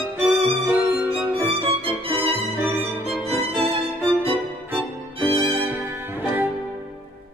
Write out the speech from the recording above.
(no speech)